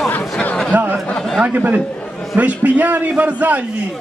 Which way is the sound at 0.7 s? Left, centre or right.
Right.